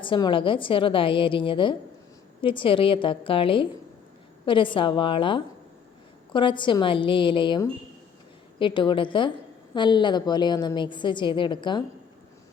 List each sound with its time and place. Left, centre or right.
0.0 s a woman's voice: centre